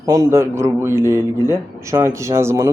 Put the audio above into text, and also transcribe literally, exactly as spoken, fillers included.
Honda grubu ile ilgili şu anki şanzımanın.